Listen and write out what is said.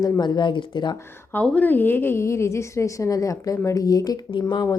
ಮದುವೆ ಆಗಿರ್ತೀರ, ಅವರು ಹೇಗೆ ಈ ರಿಜಿಸ್ಟ್ರೇಷನಲ್ಲಿ ಅಪ್ಲೈ ಮಾಡಿ ಹೇಗೆ ನಿಮ್ಮ.